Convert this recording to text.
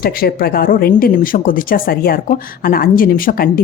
Instruction பிரகாரம் 2 நிமிஷம் கொதிச்சா சரியாக இருக்கும். ஆனால் 5 நிமிஷம் கண்டிப்பாக.